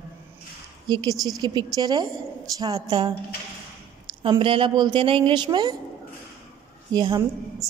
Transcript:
ये किस चीज़ की पिक्चर है? छाता, अम्ब्रेला बोलते हैं ना इंग्लिश में। ये हम।